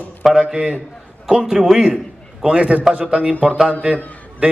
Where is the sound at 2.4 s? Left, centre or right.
Right.